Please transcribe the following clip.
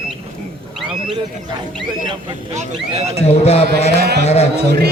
14-12, 12-14.